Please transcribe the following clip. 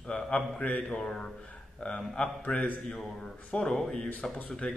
Upgrade or upraise your photo, you're supposed to take